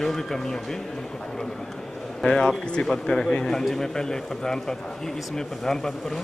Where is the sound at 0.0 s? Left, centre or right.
Centre.